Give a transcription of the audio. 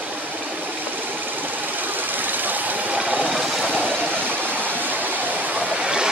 (no speech)